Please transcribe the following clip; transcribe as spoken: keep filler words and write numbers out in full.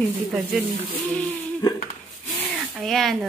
Tita Jun. Ayan.